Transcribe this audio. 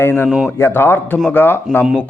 ఆయనను యథార్థముగా నమ్ము.